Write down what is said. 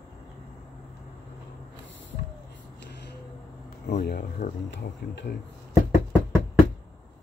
Oh yeah, I heard them talking too.